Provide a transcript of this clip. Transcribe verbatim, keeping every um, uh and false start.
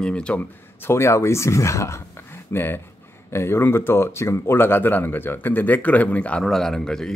좀 서운해하고 있습니다. 네. 예, 이런 것도 지금 올라가더라는 거죠. 근데 내 거로 해보니까 안 올라가는 거죠.